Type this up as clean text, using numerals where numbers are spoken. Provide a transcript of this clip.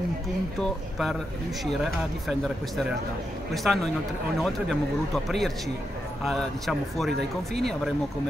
Un punto per riuscire a difendere queste realtà. Quest'anno inoltre abbiamo voluto aprirci diciamo fuori dai confini, avremo come